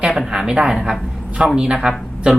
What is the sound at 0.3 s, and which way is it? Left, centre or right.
Speech, centre.